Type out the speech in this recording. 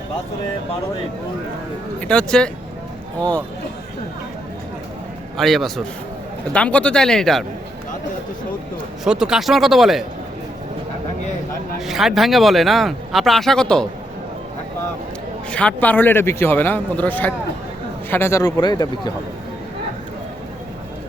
এটা হচ্ছে ও আড়িয়া বাছুর। দাম কত চাইলেন এটার? 70। কাস্টমার কত বলে? 60 ভাঙ্গে বলে না? আপনার আশা কত? 60 পার হলে এটা বিক্রি হবে না বন্ধুরা? 60,000-এর উপরে এটা বিক্রি হবে।